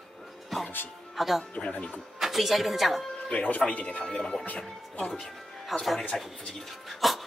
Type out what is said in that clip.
这个东西。好的。就会让它凝固。所以现在就变成这样了。对，然后就放了一点点糖，因为那个芒果很甜，就够甜了。好的。就放那个菜谱1/5的糖。哦。